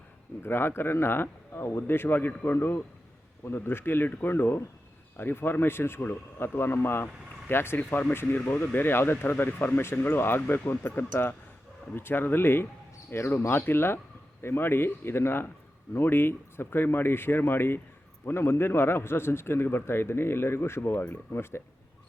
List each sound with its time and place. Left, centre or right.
0.4 s speech: left